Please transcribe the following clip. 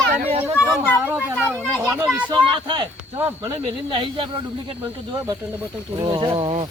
તમે એનો તો મારો પેલા ઓનો. કોનો વિશ્વાસ ના થાય. ચમ. મને મેલીને નાહી જાય પેલો ડુપ્લિકેટ બંધ જોવા, બટન ને બટન તોડી નાખે. ઓહો.